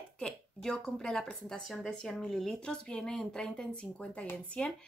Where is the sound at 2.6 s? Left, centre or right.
Centre.